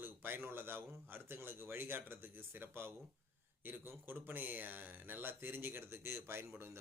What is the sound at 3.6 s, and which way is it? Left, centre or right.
Speech, right.